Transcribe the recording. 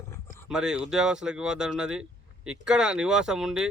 మరి ఉద్యోగస్తులకు ఇవ్వద్దని ఉన్నది. ఇక్కడ నివాసం ఉండి.